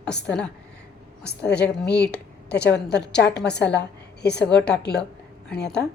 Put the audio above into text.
असतं ना, मस्त त्याच्यात मीठ, त्याच्यानंतर चाट मसाला, हे सगळं टाकलं आणि आता.